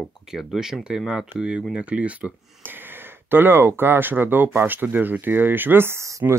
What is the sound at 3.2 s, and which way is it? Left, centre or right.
Speech, right.